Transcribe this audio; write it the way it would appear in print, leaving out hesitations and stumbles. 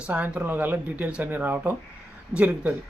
సాయంత్రంలో కల్లా డీటెయిల్స్ అన్నీ రావటం జరుగుతుంది.